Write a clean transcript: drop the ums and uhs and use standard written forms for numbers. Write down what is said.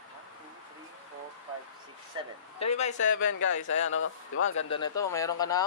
1, 2, 3, 4, 5, 6, 7. 3 by 7 guys. Ayan, oh. Di ba? Ang ganda nito. Meron ka na.